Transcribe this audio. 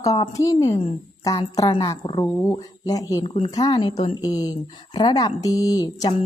กรอบที่ 1 การตระหนักรู้และเห็นคุณค่าในตนเอง ระดับดีจำ